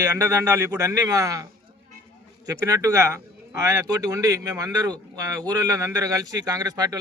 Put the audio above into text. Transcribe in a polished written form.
అండదండాలు ఇప్పుడు అన్నీ మా చెప్పినట్టుగా ఆయన తోటి ఉండి మేము అందరూ ఊళ్ళో అందరూ కలిసి కాంగ్రెస్ పార్టీ.